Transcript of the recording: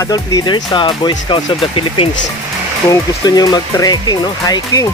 Adult leaders sa Boy Scouts of the Philippines. Kung gusto niyo mag-trekking, no, hiking.